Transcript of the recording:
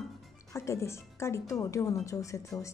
ハケでしっかりと量の調節をし